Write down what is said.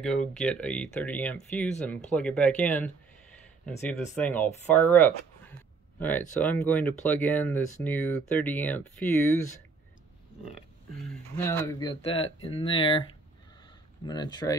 Go get a 30 amp fuse and plug it back in and see if this thing will fire up. Alright, so I'm going to plug in this new 30 amp fuse. Now that we've got that in there, I'm going to try